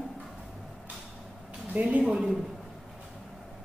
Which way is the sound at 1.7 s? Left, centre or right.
Right.